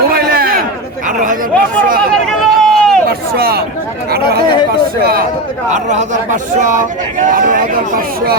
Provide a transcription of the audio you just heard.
18,500, 500, 18,500, 18,500, 18,500।